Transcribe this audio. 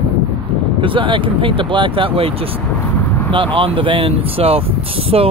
Because I can paint the black that way, just not on the van itself. So